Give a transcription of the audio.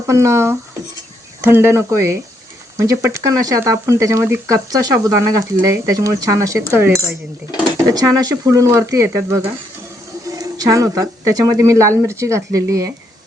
पण थंड नको आहे, म्हणजे पटकन असे आता आपण त्याच्यामध्ये कच्चा साबुदाणा घातलेला आहे, त्याच्यामुळे छान असे तळले पाहिजे ते. तर छान असे फुलून वरती येतात बघा, छान होतात. त्याच्यामध्ये मी लाल मिरची घातलेली आहे.